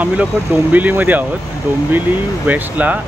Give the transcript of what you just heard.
आम्ही लोक डोंबिवलीमध्ये आहोत, डोंबिवली वेस्टला.